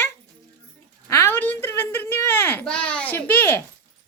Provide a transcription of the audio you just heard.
ಆ ಊರ್ಲಿಂತ್ರ ಬಂದ್ರಿ ನೀವು? ಶುಬ್ಬಿ.